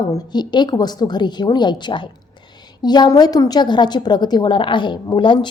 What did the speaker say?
ही एक वस्तू घरी घेऊन यायची आहे. यामुळे तुमच्या घराची प्रगती होणार आहे. मुलांची.